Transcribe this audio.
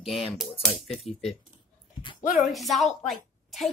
Gamble. It's like 50-50. Literally, because I'll, like, take.